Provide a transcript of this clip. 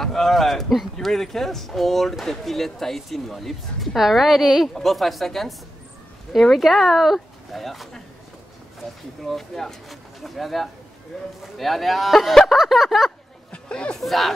All right. You ready to kiss? Hold the pillet tight in your lips. Alrighty. About 5 seconds. Here we go. Yeah. Just keep close. Yeah. There, there. There, there. Exactly.